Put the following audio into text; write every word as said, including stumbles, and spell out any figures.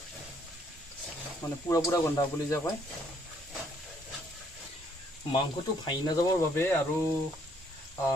মানে পুৰা পুৰা গন্ধা বুলি যে কয়। মাংসটো ভাঙি নাযাবৰ বাবে আৰু।